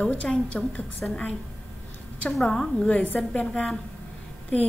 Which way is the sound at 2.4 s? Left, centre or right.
Centre.